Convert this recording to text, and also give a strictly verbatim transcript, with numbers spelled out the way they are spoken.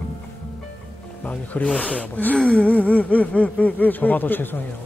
많이 그리웠어요, 아버지. 저가 더 죄송해요.